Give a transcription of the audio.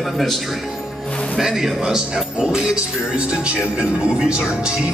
A mystery. Many of us have only experienced a chimp in movies or TV.